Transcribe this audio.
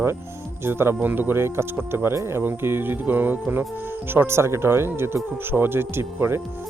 হয়, যেহেতু তারা বন্ধ করে কাজ করতে পারে, এবং কি যদি কোনো কোনো শর্ট সার্কিট হয়, যেহেতু খুব সহজেই টিপ করে।